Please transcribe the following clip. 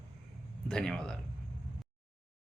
ధన్యవాదాలు.